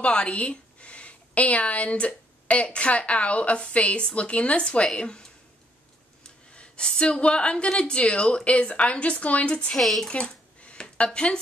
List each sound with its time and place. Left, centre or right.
0.0 s a woman's voice: centre
6.2 s a woman's voice: centre
9.8 s speech: centre
10.0 s a sound: centre